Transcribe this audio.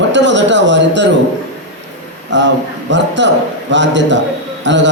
మొట్టమొదట వారిద్దరూ భర్త బాధ్యత అనగా.